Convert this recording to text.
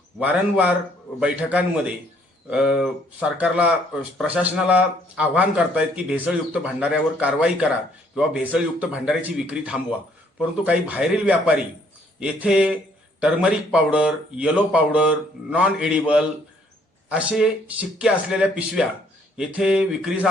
वारंवार बैठकांमध्ये सरकारला, प्रशासनाला आवाहन करतायत की भेसळयुक्त भंडाऱ्यावर कारवाई करा किंवा भेसळयुक्त भंडाऱ्याची विक्री थांबवा. परंतु काही बाहेरील व्यापारी येथे turmeric powder, yellow powder, non edible असे शिक्के असलेल्या पिशव्या येथे विक्रीस.